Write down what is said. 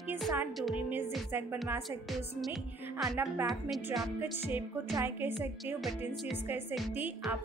के साथ डोरी में जिगजैग बनवा सकते हो उसमें, एंड आप बैक में drop cut shape को ट्राई कर सकते हो, बटन यूज़ कर सकते हैं आप।